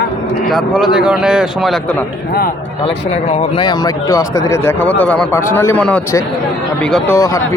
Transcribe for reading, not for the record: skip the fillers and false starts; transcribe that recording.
জাত ভালো, যে কারণে সময় লাগতো না। কালেকশনের কোনো অভাব নাই। আমরা একটু আস্তে ধীরে দেখাবো। তবে আমার পার্সোনালি মনে হচ্ছে বিগত হাটগুলো।